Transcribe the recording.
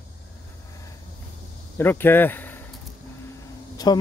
이렇게.